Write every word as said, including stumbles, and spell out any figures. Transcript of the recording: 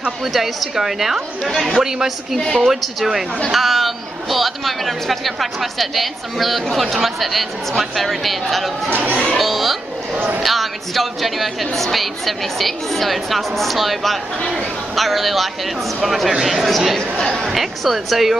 Couple of days to go now. What are you most looking forward to doing? Um, well, at the moment I'm just about to go practice my set dance. I'm really looking forward to my set dance. It's my favourite dance out of all of them. Um, it's Job of Journey Work at speed seventy-six, so it's nice and slow, but I really like it. It's one of my favourite dances to do. Excellent. So you're